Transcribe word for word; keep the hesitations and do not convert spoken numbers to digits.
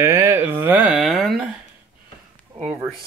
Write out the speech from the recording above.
And then over